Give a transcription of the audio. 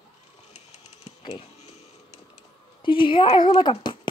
Okay. Did you hear? I heard like a.